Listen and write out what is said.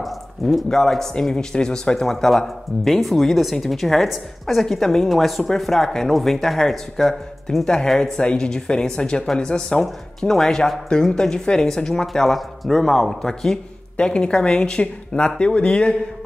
O Galaxy M23 você vai ter uma tela bem fluida, 120 Hz, mas aqui também não é super fraca, é 90 Hz, fica 30 Hz aí de diferença de atualização, que não é já tanta diferença de uma tela normal. Então aqui, tecnicamente, na teoria,